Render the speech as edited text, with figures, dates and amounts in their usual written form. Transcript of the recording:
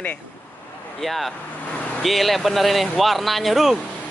Nih. Ya, gile bener ini warnanya, duh.